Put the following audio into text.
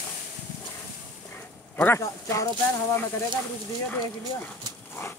पकड़। चारों पैर हवा में करेगा, रुक जाइए, देख लिया।